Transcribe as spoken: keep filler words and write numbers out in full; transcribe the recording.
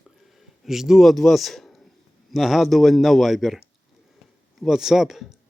Жду від вас нагадувань на Viber. WhatsApp.